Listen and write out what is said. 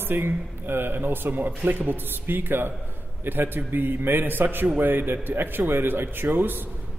And also more applicable to Spica, it had to be made in such a way that the actuators I chose